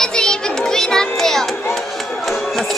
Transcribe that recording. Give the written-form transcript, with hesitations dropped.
Is it even green up there?